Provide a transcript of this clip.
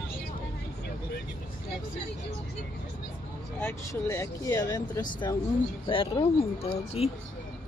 Actually, aquí adentro está un perro, un doggy.